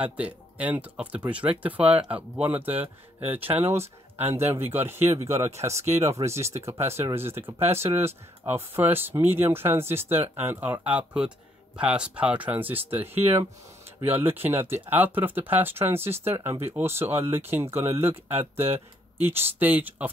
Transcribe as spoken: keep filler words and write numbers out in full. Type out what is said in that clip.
At the end of the bridge rectifier at one of the uh, channels. And then we got here, we got a cascade of resistor, capacitor, resistor, capacitors, our first medium transistor, and our output pass power transistor here. We are looking at the output of the pass transistor, and we also are looking gonna look at the each stage of